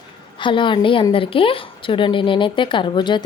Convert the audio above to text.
Hello అండి అందరికీ. చూడండి, నేనైతే కర్బూజా.